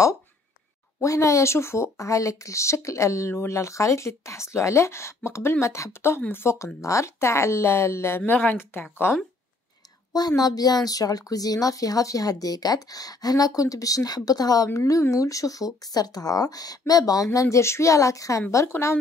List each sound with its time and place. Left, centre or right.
1.0 s speech: left
6.8 s speech: left
8.3 s speech: left
10.1 s a woman's voice: left
14.9 s speech: left
18.7 s speech: left